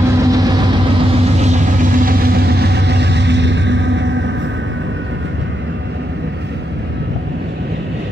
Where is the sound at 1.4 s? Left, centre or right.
Right.